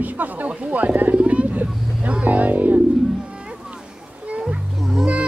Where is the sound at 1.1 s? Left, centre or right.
Right.